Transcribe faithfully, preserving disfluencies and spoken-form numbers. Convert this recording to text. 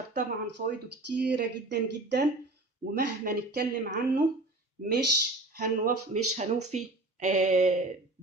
طبعا فوائده كتيرة جدا جدا، ومهما نتكلم عنه مش هنوف مش هنوفي آه.